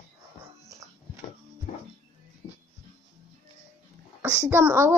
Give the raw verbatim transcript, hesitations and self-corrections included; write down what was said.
Asi tam ale.